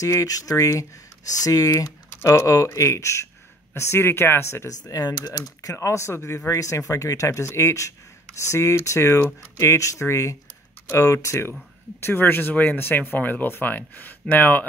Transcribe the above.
CH3COOH. Acetic acid is, and can also be the very same form, can be typed as HC2H3O2. Two versions away in the same formula, they're both fine. Now,